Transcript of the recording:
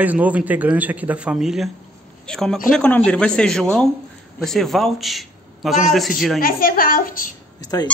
Mais novo integrante aqui da família. Como é que é o nome dele? Vai ser João? Vai ser Valt? Nós vamos decidir ainda. Vai ser Valt. Está aí.